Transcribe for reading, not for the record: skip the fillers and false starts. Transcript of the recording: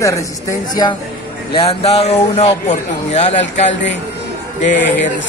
De resistencia le han dado una oportunidad al alcalde de ejercer.